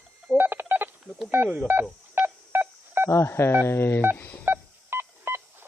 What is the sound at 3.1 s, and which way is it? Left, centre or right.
Speech, left.